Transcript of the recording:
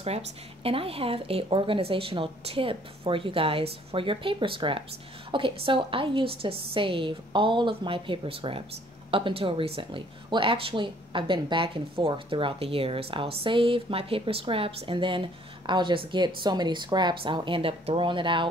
Scraps, and I have a organizational tip for you guys for your paper scraps. Okay, so I used to save all of my paper scraps up until recently. Well, actually, I've been back and forth throughout the years. I'll save my paper scraps and then I'll just get so many scraps, I'll end up throwing it out.